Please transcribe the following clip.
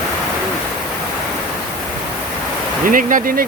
Dinig na dinig.